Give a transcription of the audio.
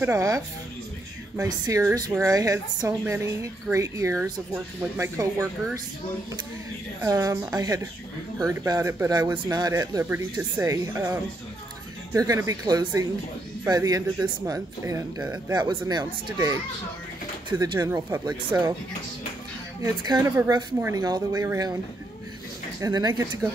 It off. My Sears, where I had so many great years of working with my coworkers. I had heard about it, but I was not at liberty to say. They're going to be closing by the end of this month, and that was announced today to the general public. So it's kind of a rough morning all the way around. And then I get to go